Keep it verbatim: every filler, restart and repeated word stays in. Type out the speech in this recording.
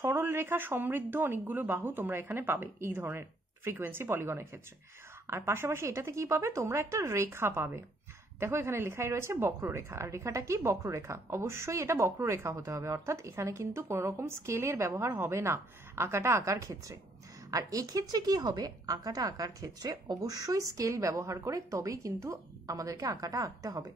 সরল রেখা সমৃদ্ধ অনেকগুলো বাহু তোমরা এখানে পাবে এই ধরনের ফ্রিকোয়েন্সি পলিগনের ক্ষেত্রে। আর পাশাপাশি এটাতে কি পাবে তোমরা? একটা রেখা পাবে। দেখো এখানে লেখাই রয়েছে বক্ররেখা, আর রেখাটা কি? বক্ররেখা। অবশ্যই এটা বক্ররেখা হতে হবে, অর্থাৎ এখানে কিন্তু কোনো রকম স্কেলের ব্যবহার হবে না আঁকাটা আঁকার ক্ষেত্রে। আর এক্ষেত্রে কি হবে, আঁকাটা আঁকার ক্ষেত্রে অবশ্যই স্কেল ব্যবহার করে তবেই কিন্তু আমাদেরকে আঁকাটা আঁকতে হবে।